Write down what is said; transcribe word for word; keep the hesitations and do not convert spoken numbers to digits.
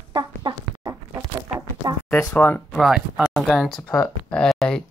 Da, da, da, da, da, da, da, da. This one, right, I'm going to put a